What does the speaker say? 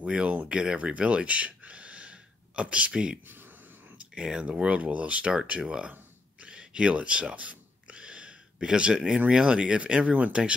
We'll get every village up to speed, and the world will start to heal itself. Because in reality, if everyone thinks